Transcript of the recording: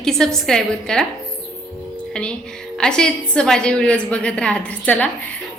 की सबस्क्राईब करा आणि असेच माझे व्हिडिओज बघत राहा. तर चला.